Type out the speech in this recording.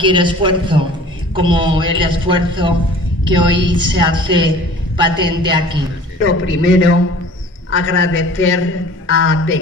Esfuerzo, como el esfuerzo que hoy se hace patente aquí. Lo primero, agradecer a